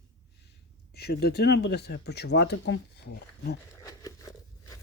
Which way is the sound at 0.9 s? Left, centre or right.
Left.